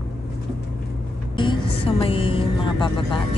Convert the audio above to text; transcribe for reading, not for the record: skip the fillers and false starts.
So may mga bababa.